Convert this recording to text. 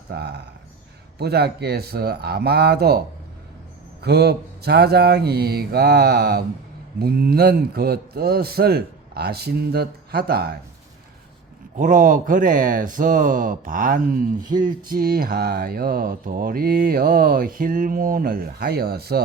부자께서 아마도 그 자장이가 묻는 그 뜻을 아신 듯 하다. 고로 그래서 반힐지하여 도리어 힐문을 하여서.